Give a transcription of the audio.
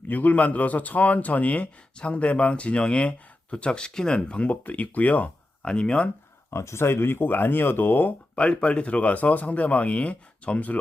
6을 만들어서 천천히 상대방 진영에 도착시키는 방법도 있고요. 아니면 주사위 눈이 꼭 아니어도 빨리빨리 들어가서 상대방이 점수를